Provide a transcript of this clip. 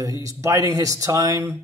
He's biding his time.